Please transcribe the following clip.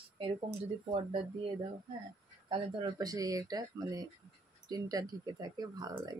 এরকম যদি পর্দা দিয়ে দাও, হ্যাঁ, তাহলে ধরো পাশে এটা মানে টিনটা ঢেকে থাকে, ভালো লাগে।